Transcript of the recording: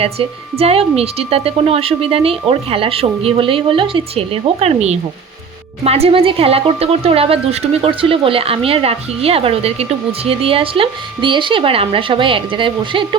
গেছে। যাই হোক, মিষ্টির তাতে কোনো অসুবিধা নেই, ওর খেলার সঙ্গী হলেই হলো, সে ছেলে হোক আর মেয়ে হোক। মাঝে মাঝে খেলা করতে করতে ওরা আবার দুষ্টুমি করছিল বলে আমি আর রাখি গিয়ে আবার ওদেরকে একটু বুঝিয়ে দিয়ে আসলাম। দিয়ে এসে এবার আমরা সবাই এক জায়গায় বসে একটু।